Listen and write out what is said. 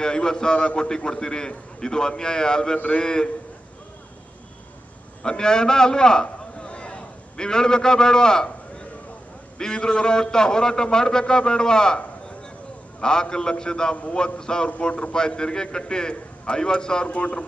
50,000 ಕೋಟಿ ಕೊಡ್ತೀರಿ. ಇದು ಅನ್ಯಾಯ ಅಲ್ವೇನ್ರಿ? ಅನ್ಯಾಯನಾ ಅಲ್ವಾ? ನೀವ್ ಹೇಳ್ಬೇಕಾ ಬೇಡವಾ? ನೀವಿದ್ರ ಹೋರಾಟ ಮಾಡ್ಬೇಕಾ ಬೇಡವಾ? 4,30,000 ಕೋಟಿ ರೂಪಾಯಿ ತೆರಿಗೆ ಕಟ್ಟಿ 50,000 ಕೋಟಿ ರೂಪಾಯಿ.